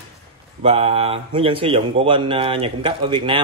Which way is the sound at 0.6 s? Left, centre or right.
Centre.